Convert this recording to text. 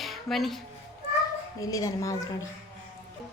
ಬನ್ನಿ, ಇಲ್ಲಿದ್ದಾನೆ ಮಾಜ್ ನೋಡಿ.